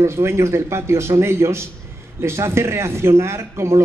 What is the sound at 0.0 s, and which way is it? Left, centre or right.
Speech, right.